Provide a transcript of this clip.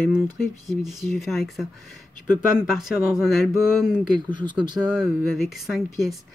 Montrer, puis qu'est-ce que je vais faire avec ça? Je peux pas me partir dans un album ou quelque chose comme ça avec 5 pièces.